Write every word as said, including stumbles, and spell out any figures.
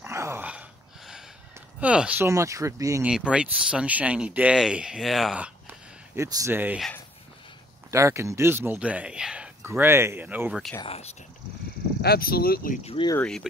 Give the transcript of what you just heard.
Oh. Oh, so much for it being a bright, sunshiny day. Yeah, it's a dark and dismal day. Gray and overcast and absolutely dreary. But